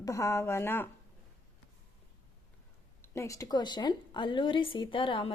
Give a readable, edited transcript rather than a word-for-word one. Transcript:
Bhavana. Next question, Alluri Sitarama.